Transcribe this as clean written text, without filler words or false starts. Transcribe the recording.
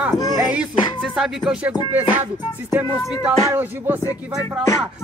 É isso, cê sabe que eu chego pesado. Sistema hospitalar, hoje você que vai pra lá.